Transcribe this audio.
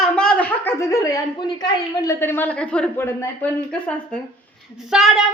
माझं हक्काचं घर आहे आणि कोणी काही म्हणलं तरी मला काही फरक पडत नाही. पण कसं असतं, साड्या.